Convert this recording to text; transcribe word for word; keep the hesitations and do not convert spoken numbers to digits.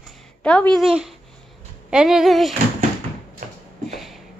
That'll be the end of the video.